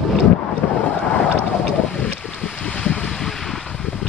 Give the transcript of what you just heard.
(no speech)